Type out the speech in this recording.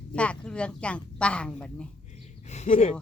ฟ้าคือเรื่องจางปางบัดนี้